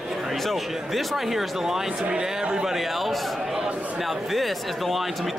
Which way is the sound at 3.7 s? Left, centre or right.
Right.